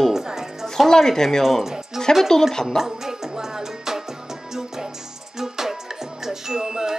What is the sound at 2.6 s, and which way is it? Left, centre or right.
Music, centre.